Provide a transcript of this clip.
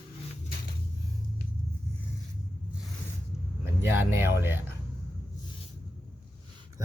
เหมือนยาแนวเลยอะ